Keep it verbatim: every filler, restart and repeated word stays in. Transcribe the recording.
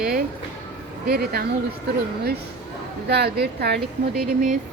Deriden oluşturulmuş güzel bir terlik modelimiz.